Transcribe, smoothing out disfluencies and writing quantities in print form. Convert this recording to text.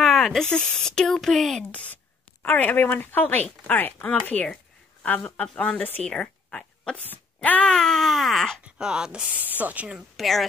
This is stupid. Alright, everyone, help me. Alright, I'm up here. I'm up on the cedar. Alright, what's... Ah! Oh, this is such an embarrassment.